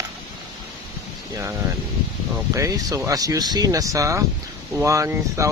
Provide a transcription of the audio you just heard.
Yan. Okay, so as you see, nasa 1,000.